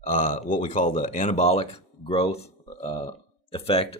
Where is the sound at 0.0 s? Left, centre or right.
Left.